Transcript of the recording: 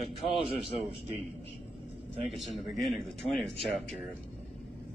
That causes those deeds. I think it's in the beginning of the 20th chapter of